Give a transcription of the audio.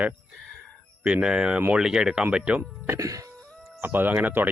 പിന്നെ മുകളിലേക്ക് എടുക്കാൻ പറ്റും. അപ്പോൾ അതങ്ങനെ തുടങ്ങി.